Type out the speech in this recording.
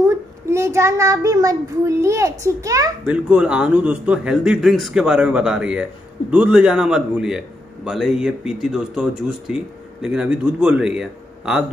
दूध ले जाना भी मत भूलिए, ठीक है? बिल्कुल, आनू दोस्तों हेल्दी ड्रिंक्स के बारे में बता रही है, दूध ले जाना मत भूलिए। भले ही ये पीती दोस्तों जूस थी, लेकिन अभी दूध बोल रही है। आप।